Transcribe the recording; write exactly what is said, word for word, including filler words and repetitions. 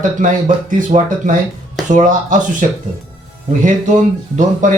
वाटत नाही, बत्तीस वाटत नाही, सोळा असू शकतं. मग हे दोन दोन पर्याय.